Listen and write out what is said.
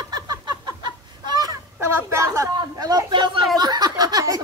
Ela pesa mais.